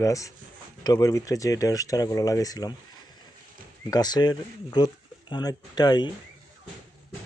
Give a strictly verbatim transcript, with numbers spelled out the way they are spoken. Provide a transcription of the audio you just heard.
গাছ টবের ভিতরে যে ঢেঁড়স চারাগুলো লাগিয়েছিলাম, গাছের গ্রোথ অনেকটাই।